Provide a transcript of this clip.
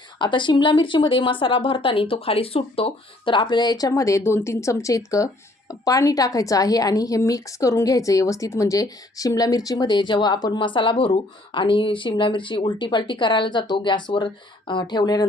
आता शिमला मिरचीमध्ये मसाला भरताना तो खाली सुटतो, तर आपल्याला याच्यामध्ये 2-3 चमचे इतकं पाणी टाकायचं आहे आणि हे मिक्स करून घ्यायचं व्यवस्थित. म्हणजे शिमला मिरचीमध्ये जेव्हा आपण मसाला भरू आणि शिमला मिरची उलटीपालटी करायला जातो गॅसवर ठेवल्यानंतर.